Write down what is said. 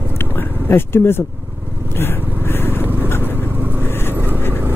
Estimation.